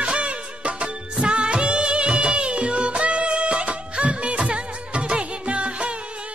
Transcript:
है, सारी उम्र हमें संग रहना है।